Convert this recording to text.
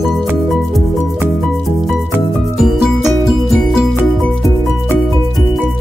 (no speech)